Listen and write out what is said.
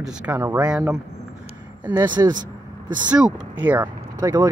Just kind of random. And this is the soup here. Take a look.